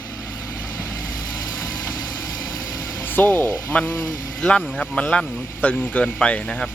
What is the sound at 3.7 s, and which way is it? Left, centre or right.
Speech, centre.